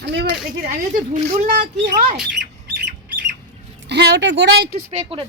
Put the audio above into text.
আমি এবার দেখি, আমি হচ্ছে ধুন্দুল না কি হয়, হ্যাঁ ওটার গোড়ায় একটু স্প্রে করে।